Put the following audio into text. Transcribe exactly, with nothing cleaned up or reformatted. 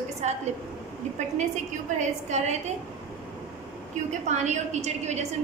के साथ लिपटने से क्यों परहेज कर रहे थे? क्योंकि पानी और कीचड़ की वजह से।